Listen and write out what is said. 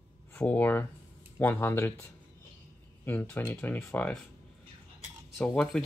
for 100 in 2025. So what we